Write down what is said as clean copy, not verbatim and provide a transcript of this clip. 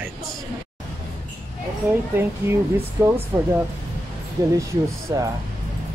Okay, thank you, Viscos, for the delicious.